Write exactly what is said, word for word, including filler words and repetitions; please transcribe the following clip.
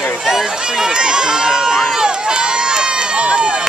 There's three locations out here.